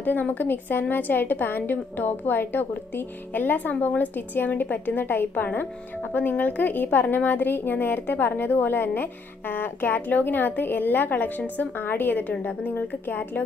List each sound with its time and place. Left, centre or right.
0.0 s a woman's voice: left